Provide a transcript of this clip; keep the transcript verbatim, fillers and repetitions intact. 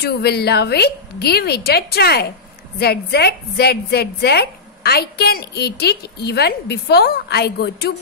Too will love it, give it a try. Z Z Z Z Z, I can eat it even before I go to.